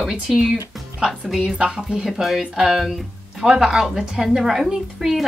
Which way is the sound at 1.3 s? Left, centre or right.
Centre.